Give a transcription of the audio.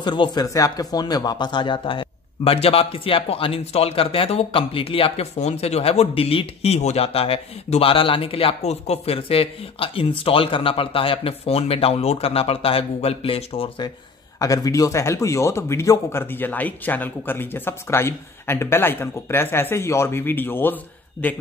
फिर वो फिर से आपके फ़ोन में वापस आ जाता है। बट जब आप किसी ऐप को अनइंस्टॉल करते हैं तो वो कंप्लीटली आपके फ़ोन से जो है वो डिलीट ही हो जाता है। दोबारा लाने के लिए आपको उसको फिर से इंस्टॉल करना पड़ता है, अपने फ़ोन में डाउनलोड करना पड़ता है Google play store से। अगर वीडियो से हेल्प हुई हो तो वीडियो को कर दीजिए लाइक, चैनल को कर लीजिए subscribe and bell icon को प्रेस, ऐसे ही और भी वीडियोस देखने।